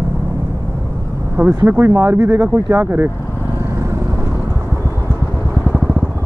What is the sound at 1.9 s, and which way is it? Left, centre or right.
Speech, right.